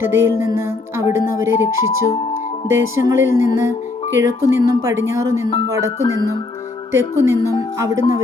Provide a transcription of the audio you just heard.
നിന്ന് അവിടുന്ന് അവരെ രക്ഷിച്ചു. ദേശങ്ങളിൽ നിന്ന്, കിഴക്കുനിന്നും പടിഞ്ഞാറുനിന്നും വടക്കുനിന്നും തെക്കുനിന്നും അവിടുന്ന്.